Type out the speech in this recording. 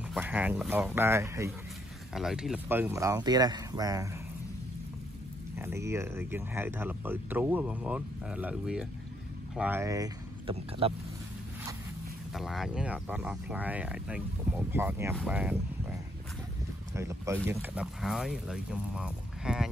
បង្ហាញម្ដងដែរហើយឥឡូវនេះល្ពៅម្ដងទៀតណាបាទអានេះយើងហៅថាល្ពៅទ្រូបងប្អូនឥឡូវវាផ្លែទំក្តាប់តឡាចហ្នឹងអត់ទាន់អស់ផ្លែអាចនឹងប្រមូលផលញ៉ាំបានបាទហើយល្ពៅយើងក្តាប់ហើយឥឡូវខ្ញុំមកបង្ហាញ។